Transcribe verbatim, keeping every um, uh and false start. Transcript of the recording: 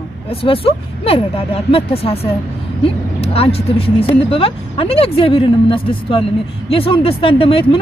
እስበሱ መረዳዳት፣ መተሳሰብ፣ አንቺ ትብሽ እኔ ስንበባል አንደኛ እግዚአብሔርን የምናስደስተዋለን። የሰውን ደስታ እንደማየት ምን።